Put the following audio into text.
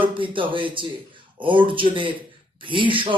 অর্পিত হয়েছে অর্জুনের ভীষণ।